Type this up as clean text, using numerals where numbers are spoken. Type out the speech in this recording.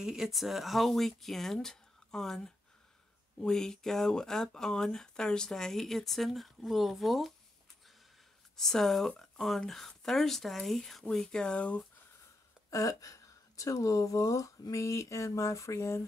It's a whole weekend. We go up on Thursday. It's in Louisville. So on Thursday, we go up to Louisville, me and my friend.